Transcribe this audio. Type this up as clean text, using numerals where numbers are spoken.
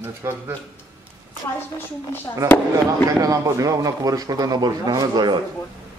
نه چیکار شده؟ حجمشون بیش از اونا خیلی الان با نگاه اونا که برش خوردن، برش همه ضایعات.